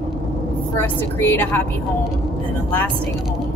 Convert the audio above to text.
For us to create a happy home and a lasting home.